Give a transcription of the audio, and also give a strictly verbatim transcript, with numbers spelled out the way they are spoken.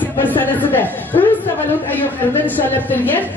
Bir sanasida o'z tavallud ayyomlarini nishonlab turgan.